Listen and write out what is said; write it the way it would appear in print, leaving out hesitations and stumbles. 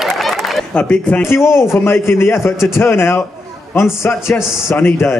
A big thank you all for making the effort to turn out on such a sunny day.